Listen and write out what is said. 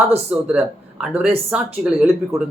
ஸ்தோத்திரம். ஆண்டவரே, சாட்சிகளை எழுப்பி கொடுங்க.